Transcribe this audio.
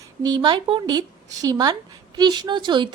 Nimai Pandit Shriman Krishna.